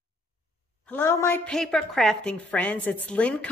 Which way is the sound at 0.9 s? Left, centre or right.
Centre.